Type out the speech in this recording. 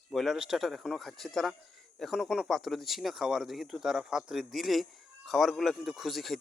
Broiler starter এখনও খাচ্ছে তারা। এখনও কোনো পাত্র দিচ্ছি না খাবার, যেহেতু তারা পাত্রে দিলে খাবারগুলো কিন্তু খুঁজে খাইতে।